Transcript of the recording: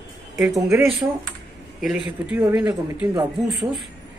El Congreso, el Ejecutivo viene cometiendo abusos.